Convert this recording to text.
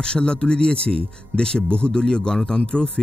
Martial ল তুলে দিয়েছি, দেশে বহুদলীয় গণতন্ত্র।